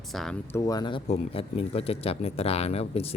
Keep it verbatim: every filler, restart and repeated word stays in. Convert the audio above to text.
สามตัวนะครับผมแอดมินก็จะจับในตารางนะครับเป็น